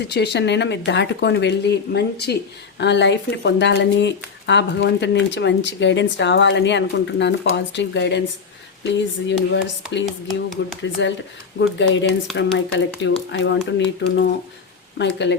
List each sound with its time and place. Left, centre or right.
0.0 s speech: left
10.2 s speech: centre
11.8 s speech: left